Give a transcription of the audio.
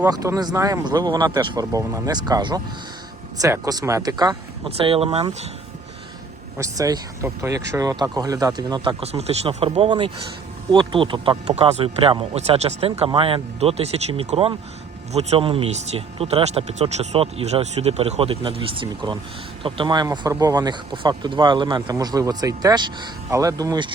Хто не знає, можливо, вона теж фарбована, не скажу. Це косметика, оцей елемент. Ось цей. Тобто, якщо його так оглядати, він отак косметично фарбований. Отут, отак показую прямо, оця частинка має до 1000 мікрон в цьому місці. Тут решта 500-600 і вже сюди переходить на 200 мікрон. Тобто маємо фарбованих по факту два елементи, можливо, цей теж, але думаю, що